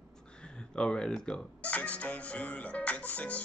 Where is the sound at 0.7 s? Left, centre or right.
Centre.